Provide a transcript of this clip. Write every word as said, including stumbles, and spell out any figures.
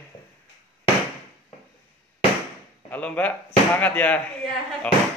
Halo Mbak, semangat ya. Iya. Oh.